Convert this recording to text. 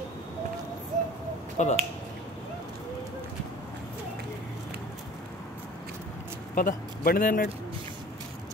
పద పద, బండి అన్నాడు.